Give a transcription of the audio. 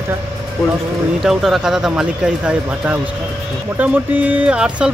था और ईंटा उटा रखा था, मालिक का ही था ये भाटा उसका। मोटा मोटी 8 साल।